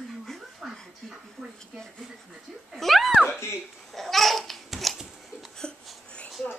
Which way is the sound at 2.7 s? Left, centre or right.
Centre.